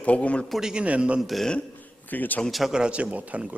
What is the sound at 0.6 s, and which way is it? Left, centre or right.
Speech, centre.